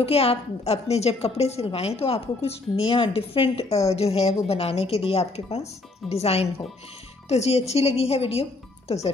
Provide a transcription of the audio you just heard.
क्योंकि आप अपने जब कपड़े सिलवाएं तो आपको कुछ नया डिफरेंट जो है वो बनाने के लिए आपके पास डिज़ाइन हो। तो जी अच्छी लगी है वीडियो तो ज़रूर।